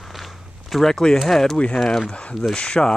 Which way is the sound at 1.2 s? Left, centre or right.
Centre.